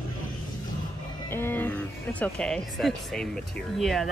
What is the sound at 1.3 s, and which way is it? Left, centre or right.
Speech, centre.